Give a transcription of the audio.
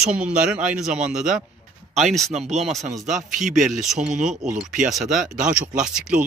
Somunların aynı zamanda da aynısından bulamasanız da fiberli somunu olur piyasada. Daha çok lastikli olur.